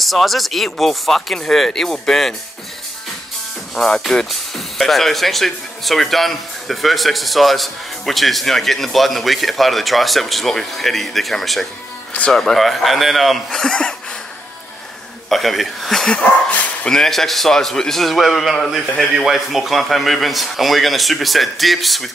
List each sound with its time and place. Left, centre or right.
0.0 s speech: centre
3.7 s speech: centre
15.2 s speech: centre
16.2 s dog: left
16.9 s speech: centre